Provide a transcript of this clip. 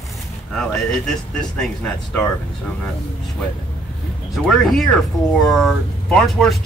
Oh, this thing's not starving, so I'm not sweating it. So we're here for Farnsworth.